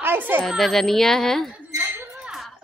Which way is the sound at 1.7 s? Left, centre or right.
Right.